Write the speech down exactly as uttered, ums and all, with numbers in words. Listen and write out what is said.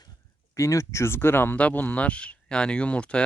bin üç yüz gram da bunlar yani yumurtaya.